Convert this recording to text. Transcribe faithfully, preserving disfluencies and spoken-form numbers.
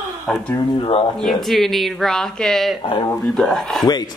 I do need Rocket. You do need Rocket. I will be back. Wait.